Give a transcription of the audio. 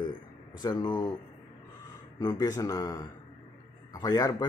O sea, no empiecen a fallar, pues.